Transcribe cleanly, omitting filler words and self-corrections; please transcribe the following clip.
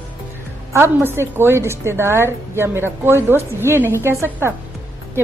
अब मुझसे कोई रिश्तेदार या मेरा कोई दोस्त ये नहीं कह सकता कि।